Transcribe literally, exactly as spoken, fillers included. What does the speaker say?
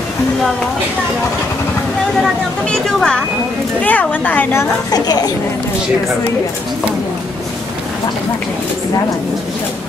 သမီးတူပါတွေ့ရဝန်တာရနော်ဟုတ်ကဲ့။